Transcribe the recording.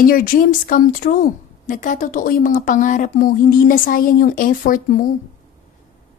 And your dreams come true. Nagkatotoo yung mga pangarap mo, hindi na sayang yung effort mo.